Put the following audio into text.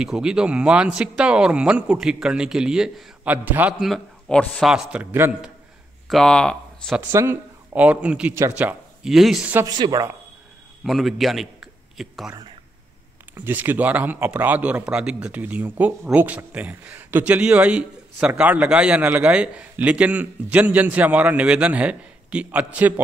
होगी। तो मानसिकता और मन को ठीक करने के लिए अध्यात्म और शास्त्र ग्रंथ का सत्संग और उनकी चर्चा, यही सबसे बड़ा मनोवैज्ञानिक एक कारण है जिसके द्वारा हम अपराध और आपराधिक गतिविधियों को रोक सकते हैं। तो चलिए भाई, सरकार लगाए या ना लगाए, लेकिन जन जन से हमारा निवेदन है कि अच्छे।